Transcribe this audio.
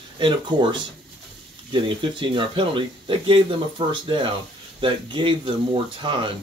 And of course, getting a 15-yard penalty that gave them a first down, that gave them more time.